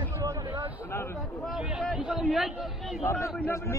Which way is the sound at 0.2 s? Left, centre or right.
Right.